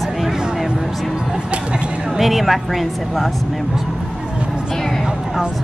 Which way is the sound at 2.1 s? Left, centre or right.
Centre.